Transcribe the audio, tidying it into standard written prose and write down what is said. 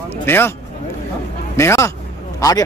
Neha, Neha, आगे।